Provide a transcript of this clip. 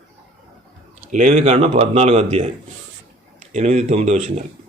లేవీకాండం 14వ అధ్యాయం 8, 9 వచనాలు.